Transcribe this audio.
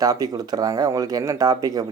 Topic கொடுத்துட்றாங்க. உங்களுக்கு என்ன டாபிக்.